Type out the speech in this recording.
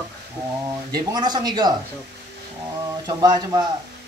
Oh, jaipongan osok ngigel. Sok. Oh, coba coba.